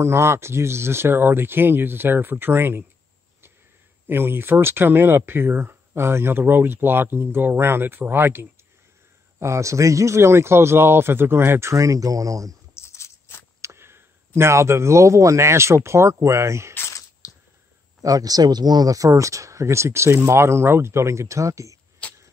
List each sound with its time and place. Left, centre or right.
0.0 s speech: right
4.1 s speech: right
9.4 s speech: right
11.7 s speech: right
12.7 s a sound: left
13.6 s speech: right
16.9 s a sound: left
18.0 s speech: right
22.0 s vehicle: centre